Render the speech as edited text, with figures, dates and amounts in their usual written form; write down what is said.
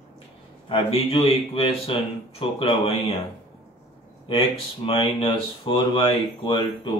આ બીજું ઇક્વેશન છોકરાઓ, અહીંયા x minus 4y equal to.